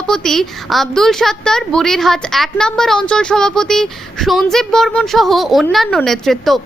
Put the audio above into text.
সভাপতি আব্দুল সাত্তার, বুড়িরহাট ১ নম্বর অঞ্চল সভাপতি সঞ্জীব বর্মন সহ অন্যান্য নেতৃত্ব।